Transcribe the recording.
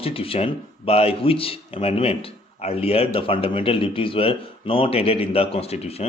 Constitution by which amendment? Earlier, the fundamental duties were not added in the Constitution.